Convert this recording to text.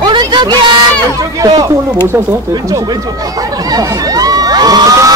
오른쪽이요. 왼쪽이요. 포토홀로 모셔서 저희 왼쪽, 왼쪽.